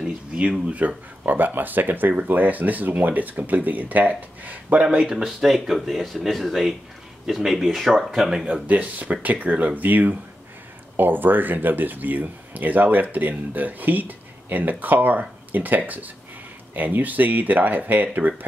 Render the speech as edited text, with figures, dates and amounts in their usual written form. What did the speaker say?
And these Views are about my second favorite glass, and this is one that's completely intact. But I made the mistake of this, and this may be a shortcoming of this particular view or versions of this view, is I left it in the heat in the car in Texas. And you see that I have had to repair.